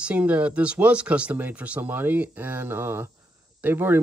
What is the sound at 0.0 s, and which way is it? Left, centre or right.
Speech, centre.